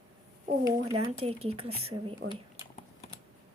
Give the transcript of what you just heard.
Ого, гляньте, який красивий. Ой.